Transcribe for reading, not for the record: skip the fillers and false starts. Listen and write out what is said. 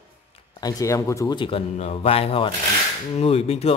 Anh chị em cô chú chỉ cần vài hoặc ngửi bình thường.